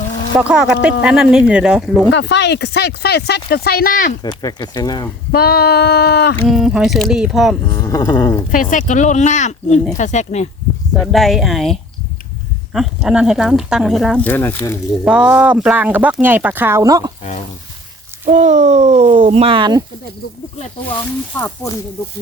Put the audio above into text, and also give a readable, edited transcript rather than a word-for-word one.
ปลาข้อก็ติดอันนั้นนี่เดี๋ยวลุง ก็ไฟใส่ไฟแซกก็ใส่น้ำ ใส่แฟกก็ใส่น้ำ บ่ หอยเชอรี่พร้อม ไฟแซกก็ลงน้ำไฟแซกเนี่ย เราได้ไออ่ะอันนั้นให้ร้านตั้งให้ร้าน เชิญนะเชิญนะ ป้อมปลางกระบอกใหญ่ปลาขาวเนาะ เอา โอ้มาน ก็แบบดุกดุกเลยตัวขอปนดุก